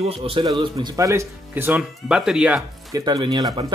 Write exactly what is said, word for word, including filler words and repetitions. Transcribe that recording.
O sea, las dudas principales, que son batería, qué tal venía la pantalla.